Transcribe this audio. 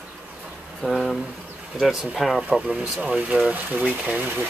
It had some power problems over the weekend.